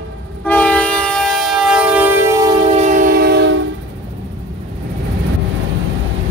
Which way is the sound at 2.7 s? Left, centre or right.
Right.